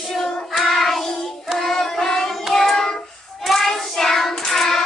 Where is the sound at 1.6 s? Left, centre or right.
Centre.